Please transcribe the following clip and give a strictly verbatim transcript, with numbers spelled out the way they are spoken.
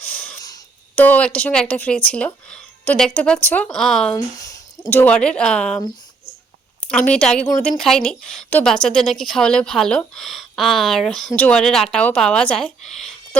তো একটার সঙ্গে একটা ফ্রি ছিল। তো দেখতে পাচ্ছ জোয়ারের, আমি এটা আগে কোনোদিন খাইনি, তো বাচ্চাদের নাকি খাওয়ালে ভালো। আর জোয়ারের আটাও পাওয়া যায়। তো।